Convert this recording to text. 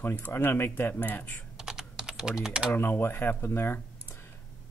24. I'm going to make that match. 48. I don't know what happened there.